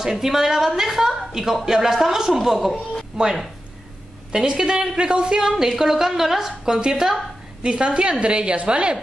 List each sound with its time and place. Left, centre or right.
0.0 s a woman's voice: centre
5.5 s a woman's voice: centre; by 8.9 s right